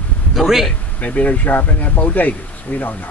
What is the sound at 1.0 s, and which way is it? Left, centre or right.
Speech, left.